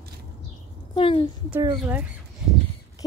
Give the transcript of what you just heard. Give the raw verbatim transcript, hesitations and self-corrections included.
They're, they're over there.